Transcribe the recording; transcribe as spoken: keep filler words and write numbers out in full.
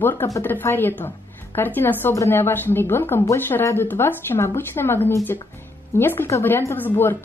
Сборка по трафарету. Картина, собранная вашим ребенком, больше радует вас, чем обычный магнитик. Несколько вариантов сборки.